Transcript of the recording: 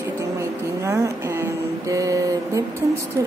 Eating my dinner and the Lipton still.